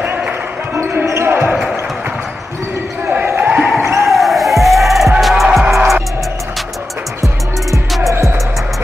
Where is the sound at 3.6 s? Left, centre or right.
Centre.